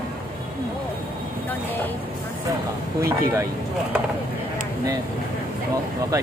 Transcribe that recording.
なんか雰囲気がいいね。若い。